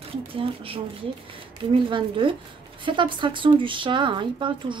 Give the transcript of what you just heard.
31 janvier 2022. Faites abstraction du chat, hein, il parle toujours.